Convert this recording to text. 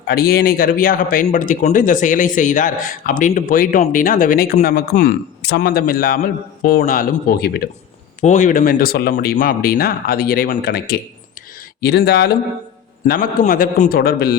அடியேனை கருவியாக பயன்படுத்தி கொண்டு இந்த செயலை செய்தார் அப்படின்ட்டு போயிட்டோம் அப்படின்னா அந்த வினைக்கும் நமக்கும் சம்பந்தம் இல்லாமல் போனாலும் போகிவிடும். போகிவிடும் என்று சொல்ல முடியுமா அப்படின்னா அது இறைவன் கணக்கே. இருந்தாலும் நமக்கும் அதற்கும் தொடர்பில்லை.